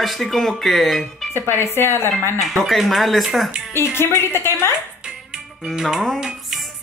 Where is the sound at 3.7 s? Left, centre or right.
Left.